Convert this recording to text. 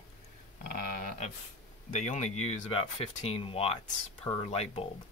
They only use about 15 watts per light bulb.